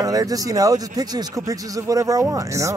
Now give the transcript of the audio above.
They're just, you know, just pictures, cool pictures of whatever I want, you know?